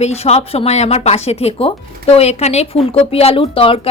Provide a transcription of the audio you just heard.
সব সময় আমার পাশে থেকো। তো এখানে ফুলকপি আলুর তরকারি।